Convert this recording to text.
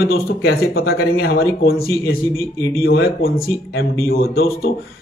दोस्तों कैसे पता करेंगे हमारी कौन सी ACB ADO है, कौन सी MDO। दोस्तों।